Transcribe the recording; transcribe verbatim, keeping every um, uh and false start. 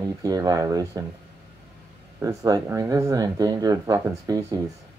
E P A violation. It's like, I mean, this is an endangered fucking species.